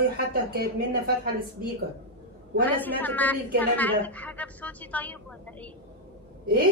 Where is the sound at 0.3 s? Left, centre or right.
Right.